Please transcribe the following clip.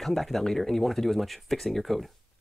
Come back to that later, and you won't have to do as much fixing your code.